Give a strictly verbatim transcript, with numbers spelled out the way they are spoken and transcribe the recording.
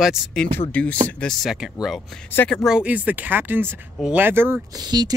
Let's introduce the second row. Second row is the captain's leather heated.